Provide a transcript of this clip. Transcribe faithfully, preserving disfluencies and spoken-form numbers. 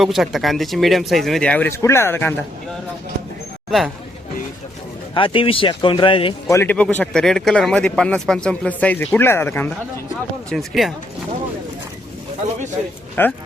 बघू शकता कांद्याची मीडियम साईज मध्ये ॲव्हरेज. कुठला दादा कांदा? दादा? हा, तेवीसशे अकाउंट राहिले. क्वालिटी बघू शकता, रेड कलर मध्ये पन्नास पंचावन्न प्लस साईज आहे. कुठला दादा कांदा? चिंचकी. हा.